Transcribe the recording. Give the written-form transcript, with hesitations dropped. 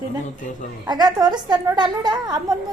ಆಗ ತೋರಿಸ್ತಾರೆ ನೋಡು, ಅಲ್ಲೋಡ ಅಮ್ಮನ.